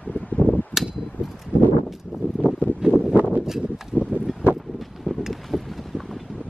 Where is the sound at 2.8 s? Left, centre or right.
Right.